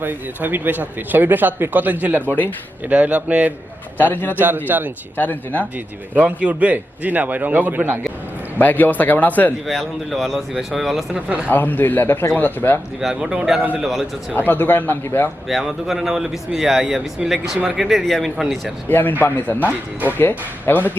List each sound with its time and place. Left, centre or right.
0.0 s a man's voice: right
2.2 s speech: left
2.8 s a man's voice: right
3.9 s speech: left
4.4 s speech: right
5.1 s speech: left
5.7 s a man's voice: right
8.5 s speech: left
9.6 s speech: centre
11.4 s speech: left
13.0 s speech: centre
14.3 s speech: left
15.4 s speech: centre
18.9 s speech: left